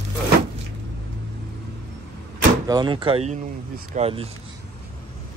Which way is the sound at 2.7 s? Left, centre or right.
Centre.